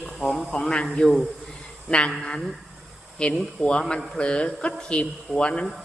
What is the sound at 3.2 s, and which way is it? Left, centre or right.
A man's voice, centre.